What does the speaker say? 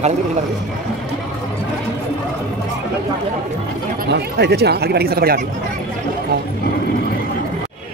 हाँ, अरे अच्छी ना, हल्की पानी की सबसे बढ़िया। हाँ।